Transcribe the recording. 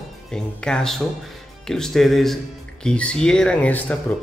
En caso que ustedes quisieran esta propiedad.